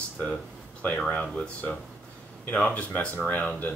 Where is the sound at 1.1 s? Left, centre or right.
Left.